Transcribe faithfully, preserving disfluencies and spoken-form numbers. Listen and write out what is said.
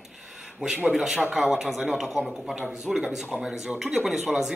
Mheshimiwa, bila shaka Watanzania watakuwa wamekupata vizuri kabisa kwa maelezo. Tuje kwenye swala zima.